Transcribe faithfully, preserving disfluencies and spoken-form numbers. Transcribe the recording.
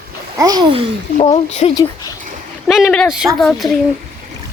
Bol çocuk. Ben de biraz şurada oturayım.